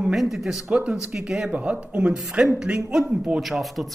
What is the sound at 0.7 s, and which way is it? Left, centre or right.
A woman's voice, centre.